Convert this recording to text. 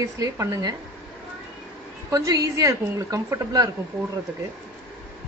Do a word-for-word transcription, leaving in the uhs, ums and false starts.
லேஸ்லேயே பண்ணுங்கள், கொஞ்சம் ஈஸியாக இருக்கும் உங்களுக்கு, கம்ஃபர்டபுளாக இருக்கும் போடுறதுக்கு.